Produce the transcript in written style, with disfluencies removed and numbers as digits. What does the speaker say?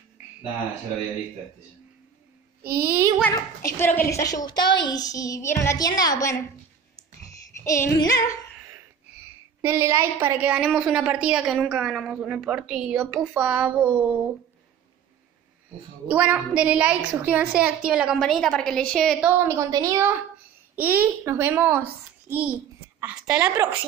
Nah, ya lo había visto este ya. Y bueno, espero que les haya gustado y si vieron la tienda, bueno. Nada. Denle like para que ganemos una partida, que nunca ganamos una partida, por favor. Por favor. Y bueno, denle like, suscríbanse, activen la campanita para que les llegue todo mi contenido. Y nos vemos y hasta la próxima.